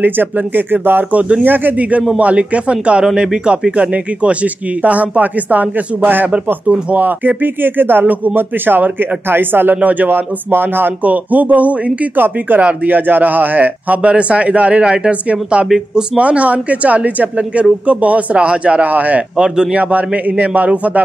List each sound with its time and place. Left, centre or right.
0.0 s a man's voice: right
6.3 s a man's voice: right
7.1 s speech: right
9.8 s a man's voice: right
15.7 s speech: centre
16.2 s a man's voice: right
19.3 s speech: centre
19.8 s speech: right